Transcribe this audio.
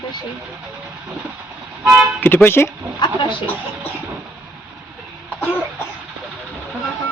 पैसे. किती पैसे? 1100.